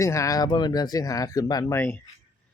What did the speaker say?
สิงหาครับ บ่แม่นเดือนสิงหา ขึ้นบ้านใหม่